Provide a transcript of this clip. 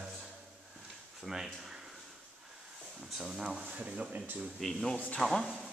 For me. And so now heading up into the North Tower.